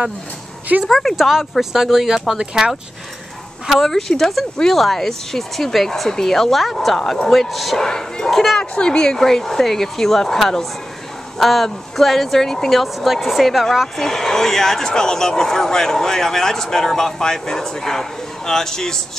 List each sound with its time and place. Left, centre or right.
0.8 s a woman's voice: centre
1.1 s speech: centre
3.7 s a woman's voice: centre
7.8 s speech: centre
8.3 s a woman's voice: centre
8.5 s a woman's voice: centre
13.9 s speech: centre